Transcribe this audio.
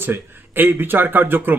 এই বিচার কার্যক্রম।